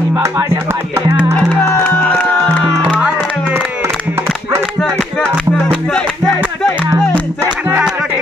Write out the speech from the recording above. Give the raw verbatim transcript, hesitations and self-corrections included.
பாடிய பாட்டியா.